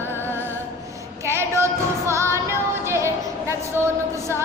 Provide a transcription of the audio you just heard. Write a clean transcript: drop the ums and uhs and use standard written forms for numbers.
ڪيڏو طوفان هجي نقصو نقصان.